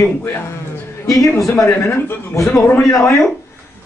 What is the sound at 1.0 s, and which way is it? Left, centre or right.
Speech, left.